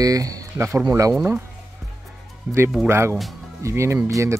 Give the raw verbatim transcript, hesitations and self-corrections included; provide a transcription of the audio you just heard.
La Fórmula uno de Bburago y vienen bien.